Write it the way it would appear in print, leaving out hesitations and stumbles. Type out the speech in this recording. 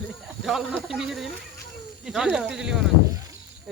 জল নচ্ছি নিয়ে জল ঝিপতে মনে হচ্ছে।